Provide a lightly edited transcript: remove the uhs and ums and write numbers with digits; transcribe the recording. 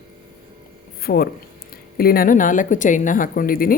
4. ಇಲ್ಲಿ ನಾನು 4 ಚೈನ್ನ ಹಾಕ್ಕೊಂಡಿದ್ದೀನಿ.